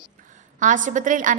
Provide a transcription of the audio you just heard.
ആശുപത്രിയിൽ.